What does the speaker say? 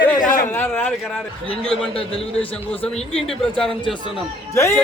ఎంగిలిమంట తెలుగుదేశం కోసం ఇంటింటి ప్రచారం చేస్తున్నాం.